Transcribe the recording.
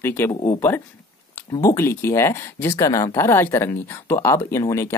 के ऊपर बुक लिखी है जिसका नाम था राजतरंगिणी। तो अब इन्होंने क्या